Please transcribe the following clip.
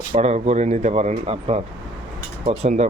Order করে নিতে পারেন আপনার পছন্দের।